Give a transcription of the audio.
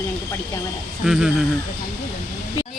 ഞങ്ങൾക്ക് പഠിക്കാൻ വരാം.